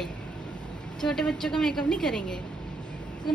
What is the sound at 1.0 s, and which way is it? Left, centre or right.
Speech, centre.